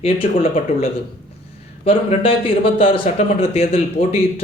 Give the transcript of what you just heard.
ஏற்றுக்கொள்ளப்பட்டுள்ளது. வரும் 2026 சட்டமன்ற தேர்தலில் போட்டியிட்டு.